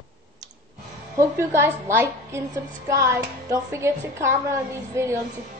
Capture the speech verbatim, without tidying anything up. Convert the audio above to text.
Hope you guys like and subscribe. Don't forget to comment on these videos.